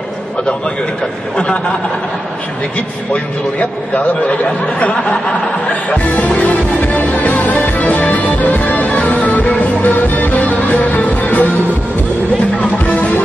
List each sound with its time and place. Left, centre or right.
1.3 s speech: left
3.1 s speech: left
5.1 s music: left
12.5 s speech: left